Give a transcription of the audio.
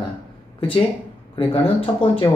그치? 그러니까는 첫 번째.